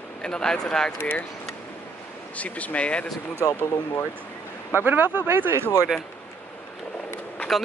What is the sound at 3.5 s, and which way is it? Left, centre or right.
Speech, left.